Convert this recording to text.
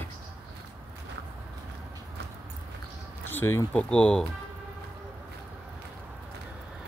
Soy un poco.